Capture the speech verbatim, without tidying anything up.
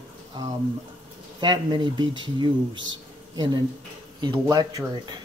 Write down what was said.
um, that many B T Us in an electric.